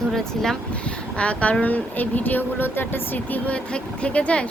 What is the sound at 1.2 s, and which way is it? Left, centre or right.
Speech, left.